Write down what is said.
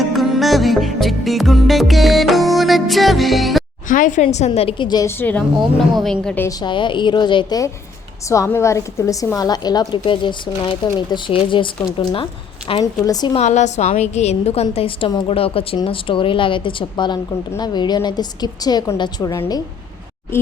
కున్నవే చిట్టి గుండెకే నువ్వు నచ్చవే. Hi friends, అందరికీ జై శ్రీరామ్. ఓం నమో వెంకటేశాయ. ఈరోజైతే స్వామివారికి తులసిమాల ఎలా ప్రిపేర్ చేస్తున్నా అయితే మీతో షేర్ చేసుకుంటున్నా. అండ్ తులసిమాల స్వామికి ఎందుకంత ఇష్టమో కూడా ఒక చిన్న స్టోరీ లాగైతే చెప్పాలనుకుంటున్నా. వీడియోనైతే స్కిప్ చేయకుండా చూడండి.